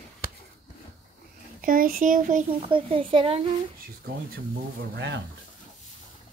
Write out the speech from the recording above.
Can we see if we can quickly sit on her? She's going to move around.